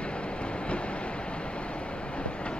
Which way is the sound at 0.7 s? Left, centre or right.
Left.